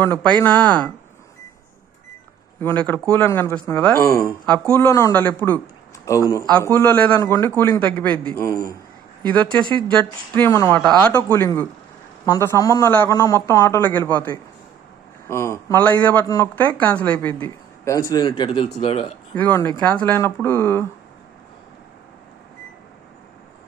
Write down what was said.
పైన ఇదిగోండి ఇక్కడ కూల్ అని కనిపిస్తుంది కదా, ఆ కూల్లోనే ఉండాలి ఎప్పుడు. అవును, ఆ కూల్లో లేదనుకోండి కూలింగ్ తగ్గిపోయింది. ఇది వచ్చేసి జెట్ స్ట్రీమ్ అనమాట, ఆటో కూలింగ్, మనతో సంబంధం లేకుండా మొత్తం ఆటోలోకి వెళ్ళిపోతాయి. మళ్ళీ ఇదే బటన్ నొక్కితే క్యాన్సిల్ అయిపోయింది. క్యాన్సిల్ అయినట్టు ఎట్ట తెలుస్తుందా? ఇదిగోండి క్యాన్సిల్ అయినప్పుడు.